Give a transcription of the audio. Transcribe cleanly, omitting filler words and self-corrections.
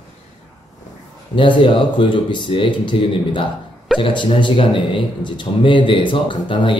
안녕하세요. 구해줘 오피스의 김태균입니다. 제가 지난 시간에 이제 전매에 대해서 간단하게